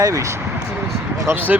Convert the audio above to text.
বেশি, সবচেয়ে।